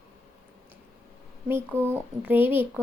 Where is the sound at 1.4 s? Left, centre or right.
Centre.